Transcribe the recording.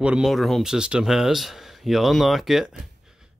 What a motorhome system has. You unlock it.